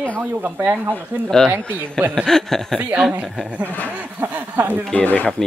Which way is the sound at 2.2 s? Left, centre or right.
Centre.